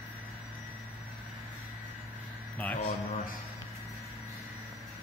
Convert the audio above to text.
Nice. Oh, nice.